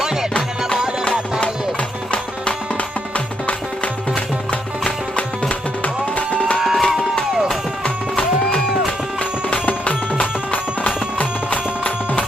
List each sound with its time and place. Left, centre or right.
5.1 s music: left
6.6 s a sound: centre
9.5 s music: left